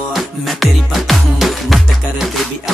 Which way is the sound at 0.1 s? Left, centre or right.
Centre.